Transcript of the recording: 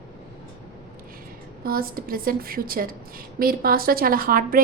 Past, present, future. మీరు పాస్ట్లో చాలా హార్ట్ బ్రేక్.